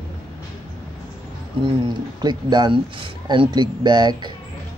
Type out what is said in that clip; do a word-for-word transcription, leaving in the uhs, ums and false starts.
Mm, click done and click back.